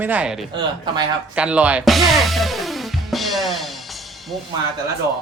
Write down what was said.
ไม่ได้อะดิ เออทำไมครับ กันรอย มุกมาแต่ละดอก